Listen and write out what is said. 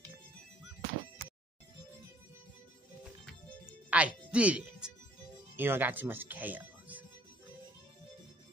I did it! You know, I got too much chaos.